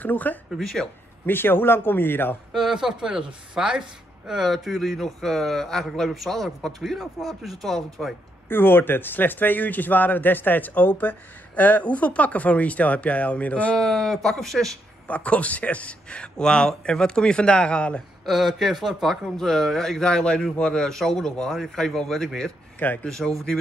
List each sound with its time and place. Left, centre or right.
0.0 s a man's voice: left
0.6 s a man's voice: centre
1.2 s speech: left
2.5 s a man's voice: centre
7.0 s a man's voice: centre
8.5 s a man's voice: left
13.7 s a man's voice: centre
15.0 s speech: left
18.2 s a man's voice: centre
19.3 s a man's voice: centre